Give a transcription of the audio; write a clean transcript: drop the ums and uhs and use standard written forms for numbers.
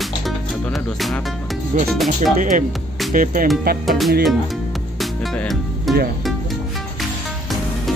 Satuannya 2,5 apa, Pak? 2,5 ppm, ppm 4 per milion. Ppm. Iya.